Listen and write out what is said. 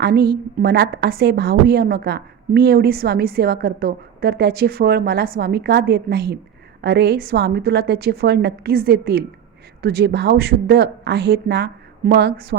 आणि मनात असे भावही येऊ नका, मी एवढी स्वामी सेवा करतो तर त्याचे फळ मला स्वामी का देत नाहीत? अरे, स्वामी तुला त्याचे फळ नक्कीच देतील. तुझे भाव शुद्ध आहेत ना, मग.